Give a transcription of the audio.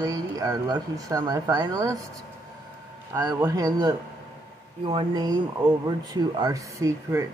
Lady, our lucky semifinalist. I will hand your name over to our secret